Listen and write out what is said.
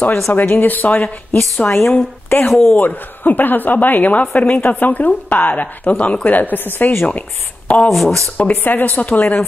Soja, salgadinho de soja, isso aí é um terror para a sua barriga, é uma fermentação que não para. Então tome cuidado com esses feijões. Ovos, observe a sua tolerância.